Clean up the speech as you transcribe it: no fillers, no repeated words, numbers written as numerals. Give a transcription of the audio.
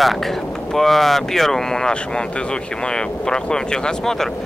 Так, по первому нашему МТЗухе мы проходим техосмотр.